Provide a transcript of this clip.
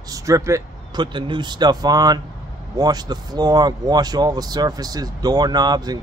Strip it, put the new stuff on, wash the floor, wash all the surfaces, doorknobs and